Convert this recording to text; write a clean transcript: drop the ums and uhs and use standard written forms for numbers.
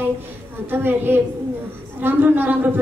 तपाईँहरूले राम्रो नराम्रो।